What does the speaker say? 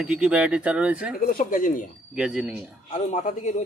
কি কি ভ্যারাইটির চারা রয়েছে? এগুলো সব গ্যাজেনিয়া। গ্যাজেনিয়া। আর ওই মাথা থেকে।